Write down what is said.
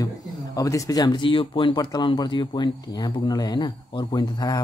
अब त्यसपछि हामीले चाहिँ यो पोइन्ट पत्ता लगाउनु पर्छ, यो पोइन्ट यहाँ पुग्नलाई हैन, अरू पोइन्ट त थाहा।